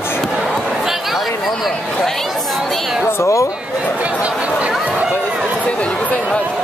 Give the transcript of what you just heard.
So? But it's the same thing. You can say Hajj.